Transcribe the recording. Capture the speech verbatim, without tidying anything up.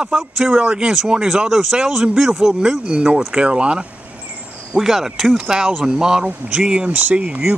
Folks, here we are again, Swaney's Auto Sales in beautiful Newton, North Carolina. We got a two thousand model G M C.